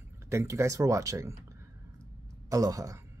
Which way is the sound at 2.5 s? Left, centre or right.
Right.